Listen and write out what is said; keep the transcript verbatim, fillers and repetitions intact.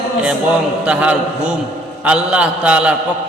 এবং তাহার ঘুম আল্লাহ তাআলার পক্ষ।